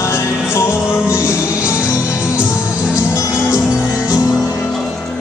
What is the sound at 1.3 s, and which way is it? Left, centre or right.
Music, left.